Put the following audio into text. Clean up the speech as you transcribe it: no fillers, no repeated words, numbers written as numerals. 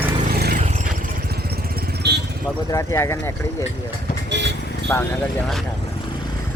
બગોદરાથી આગળ નીકળી ગયા છીએ, ભાવનગર જવાનું છે આપણે.